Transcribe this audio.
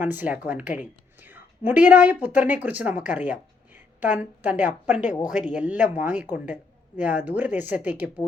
മനസ്സിലാക്കുവാൻ കഴിയും. മുടിയനായ പുത്രനെക്കുറിച്ച് നമുക്കറിയാം. താൻ തന്റെ അപ്പന്റെ ഓഹരി എല്ലാം വാങ്ങിക്കൊണ്ട് ദൂരദേശത്തേക്ക് പോയി.